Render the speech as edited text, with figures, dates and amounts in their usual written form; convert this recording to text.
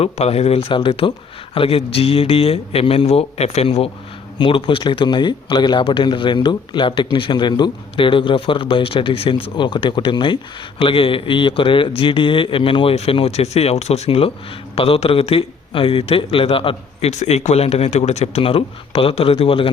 15,000 శాలరీతో. అలాగే GDA, MNO, FNO 3 పోస్టులు అయితే ఉన్నాయి. అలాగే lab attender 2, lab technician 2, radiographer, బయోస్టాటిస్టిషియన్స్ ఒకటి ఒకటి ఉన్నాయి. అలాగే ఈ యొక్క GDA, MNO, FNO వచ్చేసి అవుట్సోర్సింగ్లో 10వ తరగతి అయితే లేదా it's equivalent అని అయితే కూడా చెప్తున్నారు. 10వ తరగతి వాళ్ళు.